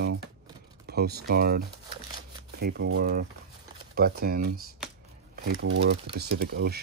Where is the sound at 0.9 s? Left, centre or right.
Right.